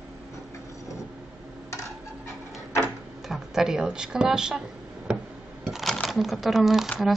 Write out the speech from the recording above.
Так, тарелочка наша, на которой мы